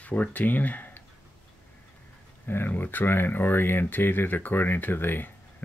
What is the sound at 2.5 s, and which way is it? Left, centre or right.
Speech, left.